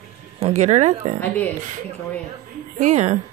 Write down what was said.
Well, get her that then. I did. It's pink and red. Yeah.